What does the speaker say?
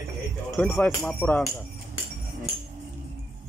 25 mapuranga.